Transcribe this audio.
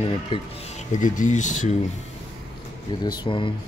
Gonna pick. Look at these two. Look at this one.